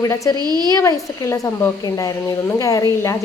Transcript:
ഇവിടെ ചെറിയ പൈസക്കുള്ള സംഭവമൊക്കെ ഉണ്ടായിരുന്നു. ഇതൊന്നും കയറിയില്ല.